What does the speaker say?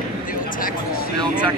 The old tech. The old tech.